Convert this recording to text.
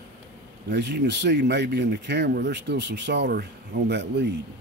Now, as you can see, maybe in the camera, there's still some solder on that lead.